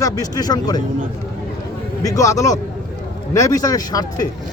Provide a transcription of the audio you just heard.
বিশ্লেষণ করে বিজ্ঞ আদালত ন্যায় বিচারের স্বার্থে।